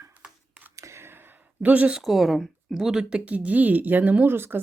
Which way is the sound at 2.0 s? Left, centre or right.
Centre.